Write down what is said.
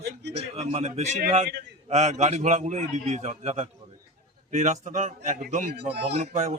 মানে বেশিরভাগ গাড়ি ঘোড়াগুলো এই দিক দিয়ে যাতায়াত করে। তো এই রাস্তাটা একদম ভগ্নপ্রায়।